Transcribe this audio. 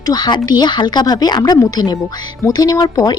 একটু হাত দিয়ে হালকাভাবে আমরা মুথে নেব। মুথে নেওয়ার পর